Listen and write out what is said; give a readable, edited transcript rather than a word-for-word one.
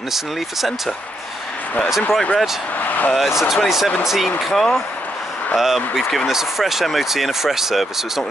Nissan Leaf Acenta. It's in bright red. It's a 2017 car. We've given this a fresh MOT and a fresh service, so it's not